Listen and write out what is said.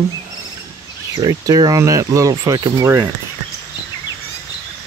It's right there on that little fucking branch.